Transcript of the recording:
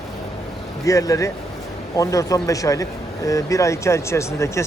Diğerleri 14-15 aylık, 1 ay 2 ay içerisinde.